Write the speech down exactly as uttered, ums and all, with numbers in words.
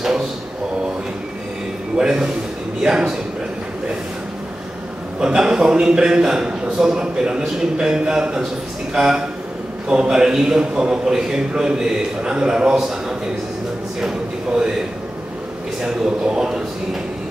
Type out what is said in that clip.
O en, en lugares donde enviamos imprenta. Contamos con una imprenta nosotros, pero no es una imprenta tan sofisticada como para libros como por ejemplo el de Fernando La Rosa, ¿no? Que necesitan cierto tipo de, que sean duotonos y,